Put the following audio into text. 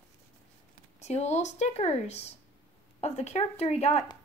Two little stickers of the character he got.